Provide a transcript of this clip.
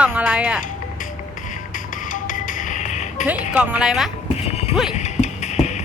ล่องอะไรอ่ะ เฮ้ย กล่องอะไรมะเฮ้ย